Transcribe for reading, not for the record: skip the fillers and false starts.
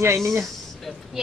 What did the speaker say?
Ininya.